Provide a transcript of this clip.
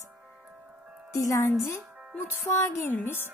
Dilenci mutfağa girmiş.